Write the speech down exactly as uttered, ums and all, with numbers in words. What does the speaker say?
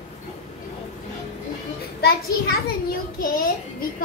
But she has a new kid because.